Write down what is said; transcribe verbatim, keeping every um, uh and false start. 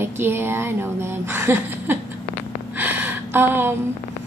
Like, yeah, I know them. um.